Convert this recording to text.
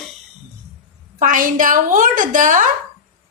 Find out the